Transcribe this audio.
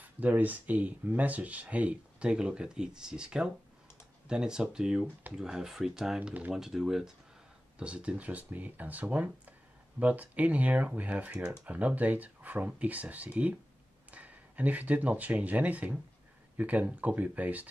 There is a message, hey, take a look at etc skel. Then it's up to you. Do you have free time? Do you want to do it? Does it interest me? And so on. But in here, we have here an update from XFCE. And if you did not change anything, you can copy paste.